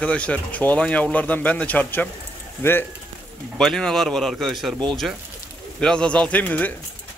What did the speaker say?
Arkadaşlar çoğalan yavrulardan ben de çarpacağım. Ve balinalar var arkadaşlar bolca. Biraz azaltayım dedi.